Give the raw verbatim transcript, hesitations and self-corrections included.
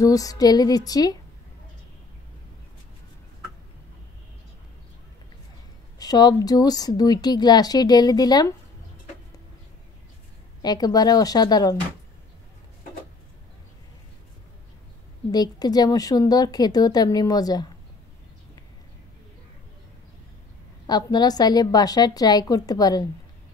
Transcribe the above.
Juice ঢেলে দিচ্ছি। সব জুস দুইটি গ্লাসে ঢেলে দিলাম। একেবারে অসাধারণ, দেখতে যেমন সুন্দর খেতেও তেমনি মজা। আপনারা চাইলে বাসায় ট্রাই করতে পারেন।